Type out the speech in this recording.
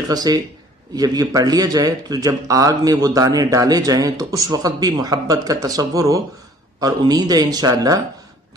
से जब ये पढ़ लिया जाए तो जब आग में वो दाने डाले जाएं तो उस वक़्त भी मोहब्बत का तसव्वुर हो, और उम्मीद है इंशाअल्लाह।